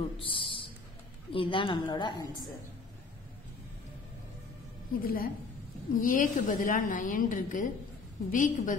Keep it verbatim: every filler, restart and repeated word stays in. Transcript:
Roots. இதுதான் நம்மளோட answer. இதில் ஏக்கு பதிலாக நயன் இருக்கு, பிக்கு பதிலாக.